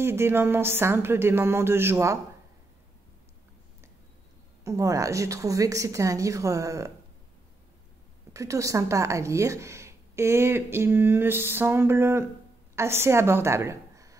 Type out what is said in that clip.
Des moments simples, des moments de joie. Voilà, j'ai trouvé que c'était un livre plutôt sympa à lire et il me semble assez abordable.